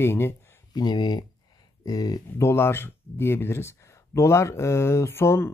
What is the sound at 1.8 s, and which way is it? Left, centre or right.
Speech, left.